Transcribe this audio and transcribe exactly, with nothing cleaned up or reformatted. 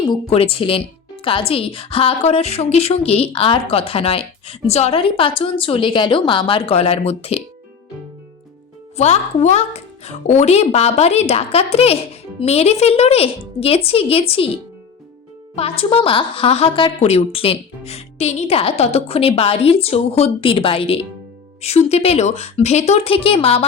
মুখ করেছিলেন, কাজেই হা করার সঙ্গে সঙ্গেই আর কথা নয়, জরারি পাচন চলে গেল মামার গলার মধ্যে। ওয়াক ওয়াক, ওরে বাবারে, ডাকাত রে, মেরে ফেলল রে, গেছি গেছি। পাঁচু মামা হাহাকার করে উঠলেন। টেনিদা ততক্ষণে বাড়ির চৌহদ্দির বাইরে। শুনতে পেল ভেতর থেকে মামা।